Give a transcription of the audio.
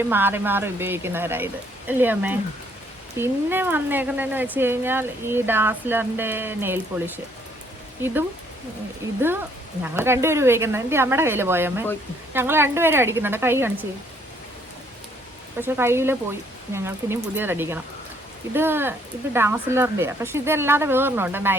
മാറി മാറി ഉപയോഗിക്കുന്നവരാ ഇത് അല്ലേ അമ്മേ? പിന്നെ വന്നേക്കുന്നതെന്ന് വെച്ച് കഴിഞ്ഞാൽ ഈ ഡാസ്ലറിന്റെ നെയിൽ പോളിഷ്. ഇത് ഞങ്ങൾ രണ്ടുപേരും ഉപയോഗിക്കുന്നത്. എന്റെ അമ്മയുടെ കയ്യിൽ പോയമ്മേ? ഞങ്ങൾ രണ്ടുപേരും അടിക്കുന്നുണ്ട്. കൈ കാണിച്ച്, പക്ഷെ കയ്യിൽ പോയി. ഞങ്ങൾക്ക് ഇനി പുതിയതടിക്കണം. ഇത് ഡാസ്ലറിന്റെയാ. പക്ഷെ ഇതല്ലാതെ വേറൊന്നുണ്ട്.